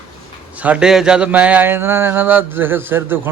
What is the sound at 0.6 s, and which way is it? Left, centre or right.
Speech, centre.